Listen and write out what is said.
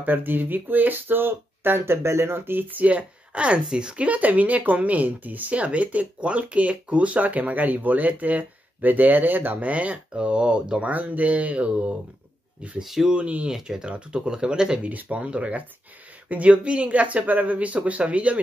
Per dirvi questo, tante belle notizie. Anzi, scrivetemi nei commenti se avete qualche cosa che magari volete vedere da me, o domande, o riflessioni, eccetera. Tutto quello che volete vi rispondo, ragazzi. Quindi io vi ringrazio per aver visto questo video.